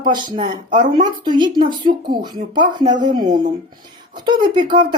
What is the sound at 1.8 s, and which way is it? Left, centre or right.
Speech, right.